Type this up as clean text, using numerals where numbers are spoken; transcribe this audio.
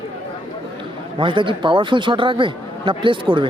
মহেশদা কি powerful shot রাখবে না প্লেস করবে?